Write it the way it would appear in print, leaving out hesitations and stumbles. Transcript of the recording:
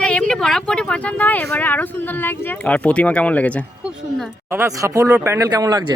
এমনি বরাবরই পছন্দ হয়, এবারে আরো সুন্দর লাগছে। আর প্রতিমা কেমন লেগেছে? খুব সুন্দর। দাদা, সাফল্যর প্যান্ডেল কেমন লাগছে?